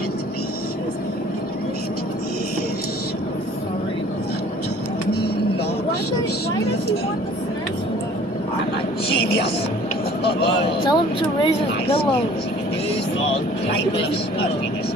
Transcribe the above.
Why does he want the Smurfs? I'm a genius. Tell him to raise his pillow. Small trifle of smurfiness.